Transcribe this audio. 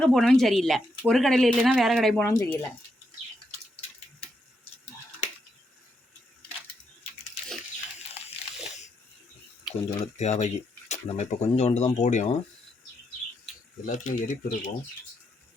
போனோம் சரியில்லை. ஒரு கடையில் இல்லைன்னா வேற கடை போனோம் தெரியல. கொஞ்சோண்டு தேவைக்கு நம்ம இப்போ கொஞ்சோண்டு தான் போடியும். எல்லாத்துலேயும் எரிப்பு இருக்கும்.